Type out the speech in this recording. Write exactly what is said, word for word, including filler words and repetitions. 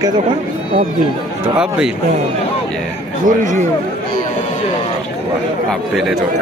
هذوك؟ أبيل. هادو أبيل. D'origine. أبيل هادو.